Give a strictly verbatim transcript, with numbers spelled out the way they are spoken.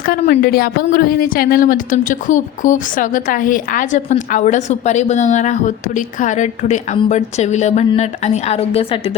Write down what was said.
नमस्कार मंडळी, आपण गृहिणी चॅनलमध्ये तुमचे खूप खूप स्वागत आहे. आज आपण आवळा सुपारी बनवणार आहोत. थोडी खारट, थोडी आंबट, चवीला भन्नाट आणि आरोग्यासाठी.